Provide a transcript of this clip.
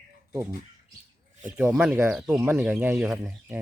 ต้ม จอมมันนี่ก็ต้มมันนี่ก็ใหญ่อยู่ครับเนี่ย